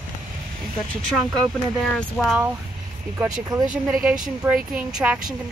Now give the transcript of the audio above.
You've got your trunk opener there as well. You've got your collision mitigation braking, traction